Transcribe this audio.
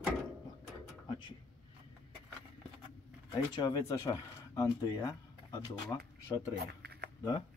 Pac, aici. Aici aveți așa, a întâia, a doua și a treia, da?